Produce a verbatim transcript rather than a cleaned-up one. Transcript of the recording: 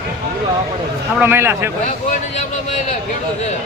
આપણો મહિલા છે કોઈ? કોઈ નહીં, આપણા મહિલા ખેડૂત છે.